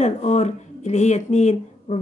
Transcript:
ال R اللي هي 2.